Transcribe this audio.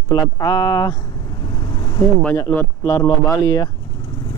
Plat A. Ini banyak luar Bali ya.